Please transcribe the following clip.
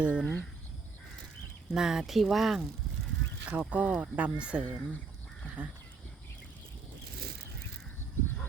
ริม นาที่ว่าง เขาก็ดำเสริมนะคะ